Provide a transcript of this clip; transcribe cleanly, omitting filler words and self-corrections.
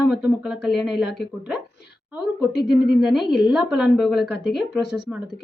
ಮತ್ತು ಮಕ್ಕಳ ಕಲ್ಯಾಣ ಇಲಾಖೆ ಕೊಟ್ಟರೆ, ಅವರು ಕೊಟ್ಟಿದ್ದ ದಿನದಿಂದನೇ ಎಲ್ಲ ಫಲಾನುಭವಿಗಳ ಖಾತೆಗೆ ಪ್ರೊಸೆಸ್ ಮಾಡೋದಕ್ಕೆ.